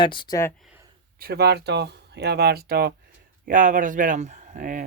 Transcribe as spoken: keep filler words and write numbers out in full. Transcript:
Czy warto? Ja warto. Ja rozbieram.